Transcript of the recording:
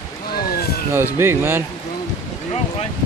No, it's big, man.